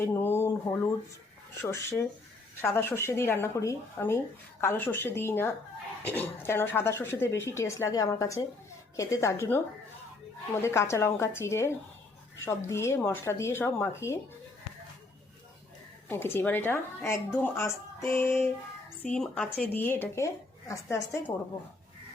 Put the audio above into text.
নুন, হলুদ, সর্ষে, সাদা সর্ষে দিয়ে রান্না করি আমি, কালো সর্ষে দিই না, কেন সাদা সর্ষেতে বেশি টেস্ট লাগে আমার কাছে খেতে, তার জন্য মধ্যে কাঁচা লঙ্কা চিড়ে সব দিয়ে মশলা দিয়ে সব মাখিয়ে রেখেছি। এবার এটা একদম আস্তে সিম আছে দিয়ে এটাকে আস্তে আস্তে করব।